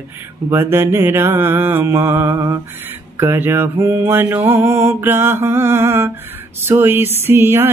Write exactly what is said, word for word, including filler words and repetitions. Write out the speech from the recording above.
बदन रामा। करहु अनुग्रह सोई सिया।